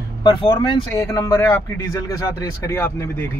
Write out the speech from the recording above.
Performance एक number है आपकी, डीजल के साथ रेस करिए, आपने भी देख ली।